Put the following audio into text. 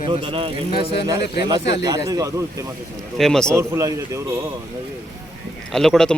ದನ. ಹೆಣ್ಣು ಫೇಮಸ್ ಅಲ್ಲಿ ಜಾಸ್ತಿ. ಅದು famous sir. Famous ಅದು. ಪವರ್ಫುಲ್ ಆಗಿದೆ ದೇವರು, ಹಾಗಾಗಿ. ಅಲ್ಲೂ ಕೂಡ ತುಂಬ.